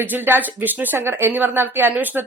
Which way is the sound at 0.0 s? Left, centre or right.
Right.